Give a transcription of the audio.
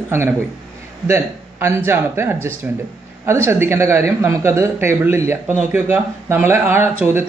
അങ്ങനെ പോയി. Then അഞ്ചാമത്തെ അഡ്ജസ്റ്റ്മെൻറ്റ്, അത് ശ്രദ്ധിക്കേണ്ട കാര്യം, നമുക്കത് ടേബിളിലില്ല. അപ്പോൾ നോക്കി നോക്കുക, നമ്മളെ ആ ചോദ്യത്തിൽ.